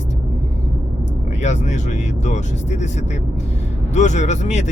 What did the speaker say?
Я знижу її до 60. Дуже, розумієте,